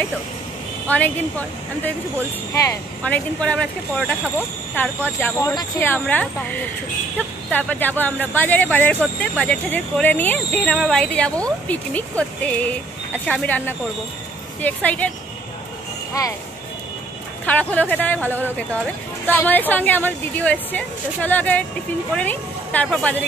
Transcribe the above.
তাই তো অনেকদিন পর আমি তো কিছু বলছি। হ্যাঁ, অনেকদিন পর আমরা আজকে পরোটা খাবো, তারপর যাবো হচ্ছে আমরা, তারপর যাবো আমরা বাজারে বাজার করতে, বাজার টাজার করে নিয়ে দেন আমার বাড়িতে যাবো পিকনিক করতে। আজকে আমি রান্না করবো। তুই এক্সাইটেড? হ্যাঁ। খারাপ হলেও খেতে হবে, ভালো হলেও খেতে হবে। তো আমাদের সঙ্গে আমার দিদিও এসছে। তো চলো আগে টিফিন করে নিই, তারপর বাজারে।